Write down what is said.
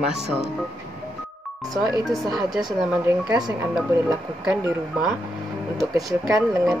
Muscle. So, itu sahaja senaman ringkas yang anda boleh lakukan di rumah untuk kecilkan lengan.